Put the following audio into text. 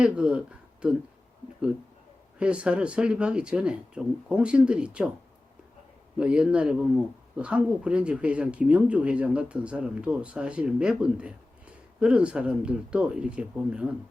그 어떤 그 회사를 설립하기 전에 좀 공신들이 있죠. 뭐 옛날에 보면 그 한국 후렌치 회장 김영주 회장 같은 사람도 사실 매부인데 그런 사람들도 이렇게 보면.